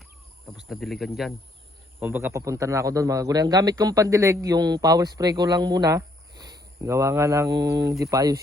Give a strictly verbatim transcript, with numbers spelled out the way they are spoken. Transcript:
Tapos na diligan dyan. Kumbaga papunta na ako doon mga gulay. Ang gamit kong pandilig, yung power spray ko lang muna. Gawa nga ng hindi pa ayos.